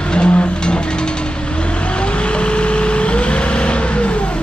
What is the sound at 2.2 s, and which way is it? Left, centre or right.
Vehicle, left.